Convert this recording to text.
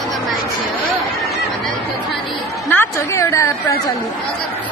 नाच हो कि एउटा प्रचलित।